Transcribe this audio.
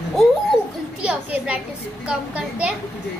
ओह खुलती है। Okay brightness कम करते हैं।